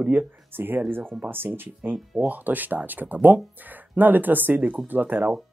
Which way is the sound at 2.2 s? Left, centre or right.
Right.